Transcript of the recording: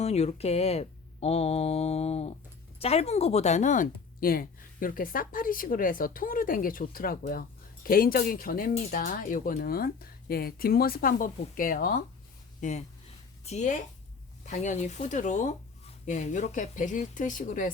이렇게 짧은 거보다는 예, 이렇게 사파리식으로 해서 통으로 된 게 좋더라고요. 개인적인 견해입니다. 요거는 예, 뒷모습 한번 볼게요. 예, 뒤에 당연히 후드로 예, 요렇게 벨트식으로 해서.